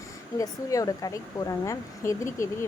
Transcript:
இங்கே சூர்யாவோட கடைக்கு போகிறாங்க. எதிரிக்கு எதிரி.